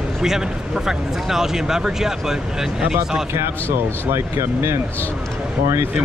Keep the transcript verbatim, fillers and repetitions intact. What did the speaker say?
We haven't perfected the technology in beverage yet, but any How about the capsules, like uh, mints or anything?